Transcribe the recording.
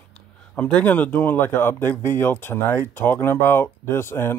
I'm thinking of doing like an update video tonight talking about this and